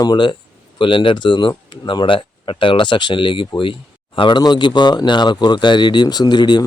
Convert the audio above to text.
നമ്മൾ പുലന്റെ അടുത്ത് നിന്നും നമ്മുടെ പെട്ടകളുടെ സെക്ഷനിലേക്ക് പോയി. അവിടെ നോക്കിയപ്പോൾ ഞാറക്കുറക്കാരിയുടെയും സുന്ദരിയുടെയും.